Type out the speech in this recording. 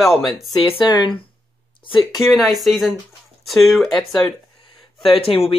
Development. See you soon. Q&A Season 2, Episode 13 will be